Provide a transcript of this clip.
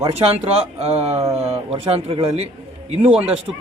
ವರ್ಷಾಂತರಗಳಲ್ಲಿ ಇನ್ನೂ ಒಂದಷ್ಟು.